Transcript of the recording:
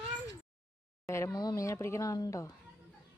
പേരമ്മ മീനെ പിടിക്കണുണ്ടോ?